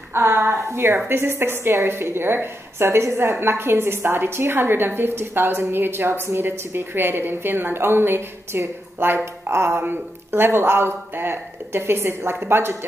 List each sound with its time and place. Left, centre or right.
0.1 s a woman's voice: right